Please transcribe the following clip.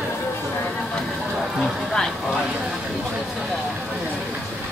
Right.